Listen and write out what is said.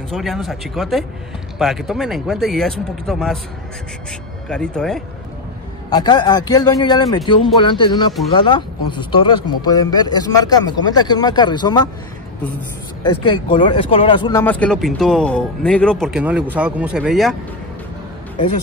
Ya no es a chicote, para que tomen en cuenta, y ya es un poquito más carito, ¿eh? Aquí el dueño ya le metió un volante de 1 pulgada con sus torres, como pueden ver. Es marca, me comenta que es marca Rizoma. Pues es que es color azul, nada más que lo pintó negro porque no le gustaba cómo se veía. Ese es.